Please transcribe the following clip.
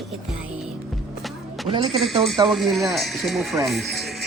Wala lang ka nagtawag-tawag nila sa mo friends.